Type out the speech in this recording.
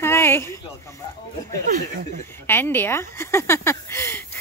Hi. And yeah.